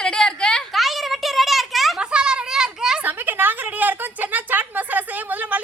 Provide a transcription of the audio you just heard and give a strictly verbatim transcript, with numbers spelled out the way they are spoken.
ரெடியா இருக்கு. காய்கறி வெட்டி ரெடியா இருக்கு. மசாலா ரெடியா இருக்கு. சமைக்க நாங்க ரெடியா இருக்கோம். சென்னா சாட் மசாலா செய்ய முதல்ல.